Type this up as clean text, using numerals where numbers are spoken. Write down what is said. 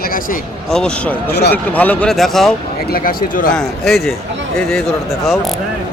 অবশ্যই দর্শক একটু ভালো করে দেখাও। 1,80,000 জোড়া। হ্যাঁ, এই যে এই জোড়াটা দেখাও।